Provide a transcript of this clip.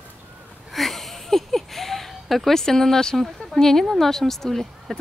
А Костя на нашем... Не, не на нашем стуле. Это